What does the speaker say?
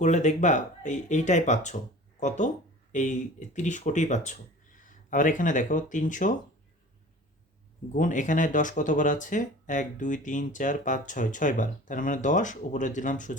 করলে দেখবা এইটাই পাচ্ছ, কত? এই 30 কোটি পাচ্ছ। আবার এখানে দেখো 300 গুণ এখানে 10 কতবার আছে? 1 2 3 4 5 6, 6 বার, তার মানে 10, উপরে দিলাম।